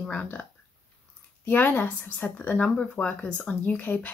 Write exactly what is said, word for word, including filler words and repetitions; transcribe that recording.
Roundup. The O N S have said that the number of workers on U K